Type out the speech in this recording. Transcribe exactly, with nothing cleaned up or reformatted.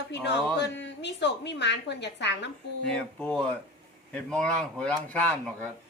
พี่น้องเพิ่นมีโศกมีหมานเพิ่นอยากสร้างน้ำปู นี่ปูเห็ดมองล่างหัวล่างซ้ำแล้วก็